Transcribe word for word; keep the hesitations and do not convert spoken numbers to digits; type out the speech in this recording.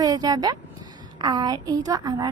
হয়ে যাবে। আর এই তো আমার।